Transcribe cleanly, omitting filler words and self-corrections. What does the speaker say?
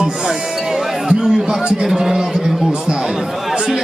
Glue you back together for the love of the Most High.